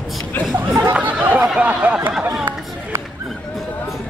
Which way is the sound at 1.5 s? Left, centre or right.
Right.